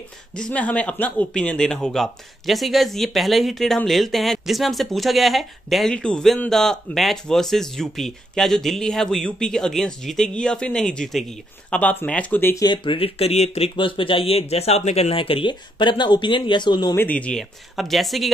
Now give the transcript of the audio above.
जिसमें हमें अपना ओपिनियन देना होगा। जैसे गाइस ये पहला ही ट्रेड हम ले लेते हैं जिसमें हमसे पूछा गया है Delhi to win the match versus UP, क्या जो दिल्ली है वो यूपी के अगेंस्ट जीतेगी या फिर नहीं जीतेगी। अब आप मैच को देखिए, प्रिडिक्ट करिए, क्रिकबज़ पे जाइए, जैसा आपने करना है करिए, पर अपना ओपिनियन यस और नो में दीजिए। अब जैसे कि